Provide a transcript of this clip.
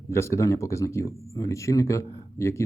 Для скидання показників лічильника, які